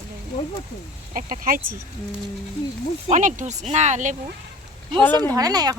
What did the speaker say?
একটা খাইছি, অনেক ধরছে না লেবু মৌসুম ধরে নাই এখন।